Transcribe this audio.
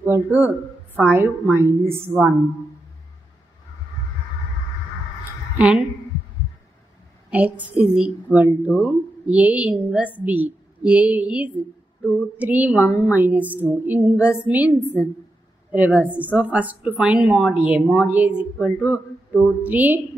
Equal to 5 minus 1 and x is equal to A inverse B. A is 2 3 1 minus 2. Inverse means reverse. So first to find mod A. Mod A is equal to 2 3.